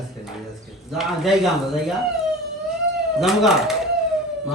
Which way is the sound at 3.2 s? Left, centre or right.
Centre.